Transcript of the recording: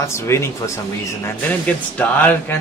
Starts raining for some reason, and then it gets dark. And